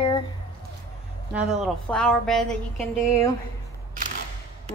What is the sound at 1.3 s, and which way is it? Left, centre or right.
Speech, centre.